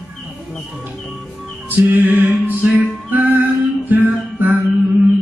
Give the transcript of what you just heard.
Jin setan datang.